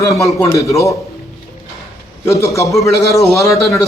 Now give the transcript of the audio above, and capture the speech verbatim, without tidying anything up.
ಮಲ್ಕೊಂಡಿದ್ರು. ಇವತ್ತು ಕಬ್ಬು ಬೆಳೆಗಾರರು ಹೋರಾಟ ನಡೆಸ್.